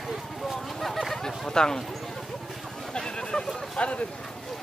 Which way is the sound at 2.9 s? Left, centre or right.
Left.